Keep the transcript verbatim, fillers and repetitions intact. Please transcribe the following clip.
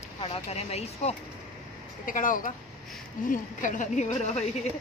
खड़ा करें भाई इसको, कितने खड़ा होगा? खड़ा नहीं हो रहा भाई।